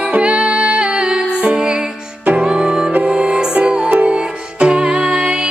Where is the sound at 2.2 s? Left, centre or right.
Right.